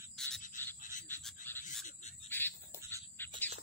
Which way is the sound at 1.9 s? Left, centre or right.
Left.